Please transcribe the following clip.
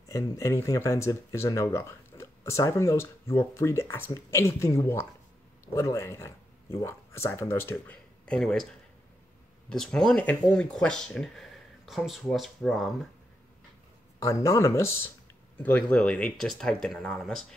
And anything offensive is a no-go. Aside from those, you are free to ask me anything you want. Literally anything you want, aside from those two. Anyways, this one and only question comes to us from Anonymous. Like, literally, they just typed in anonymous.